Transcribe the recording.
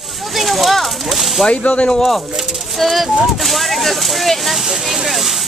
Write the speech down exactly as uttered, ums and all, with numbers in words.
Building a wall. Why are you building a wall? So the water goes through it and up to the mangroves.